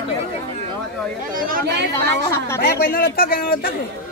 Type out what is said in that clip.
Vaya, pues no lo toque, no lo toque.